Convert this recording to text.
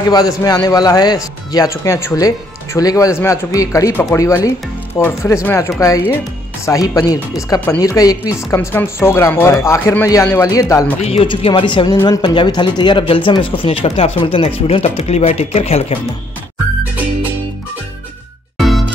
के बाद इसमें आने वाला है, ये आ चुके हैं छोले। छोले के बाद इसमें आ चुकी है कड़ी पकौड़ी वाली, और फिर इसमें आ चुका है ये शाही पनीर। इसका पनीर का एक पीस कम से कम 100 ग्राम। और आखिर में ये आने वाली है दाल मखनी। ये हो चुकी है हमारी 7 in 1 Punjabi थाली तैयार। अब जल्दी से हम इसको फिनिश करते हैं। आपसे मिलते हैं नेक्स्ट वीडियो में, तब तक के लिए bye, take care, ख्याल रखें अपना।